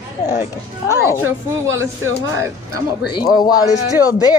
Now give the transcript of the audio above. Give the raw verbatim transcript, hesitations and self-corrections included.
Okay. Oh. Eat your food while it's still hot. I'm over eating. Or while it's still there.